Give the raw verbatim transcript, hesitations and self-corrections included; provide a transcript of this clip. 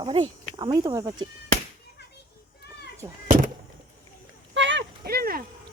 বাবারে, আমিই তো ভয় পাচ্ছি। চল। এটা না।